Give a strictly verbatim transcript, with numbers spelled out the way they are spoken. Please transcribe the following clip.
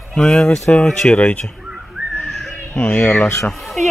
Nu e ăsta ce era aici? Nu, e el așa.